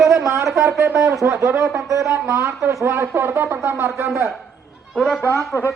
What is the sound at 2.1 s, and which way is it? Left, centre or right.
Speech, right.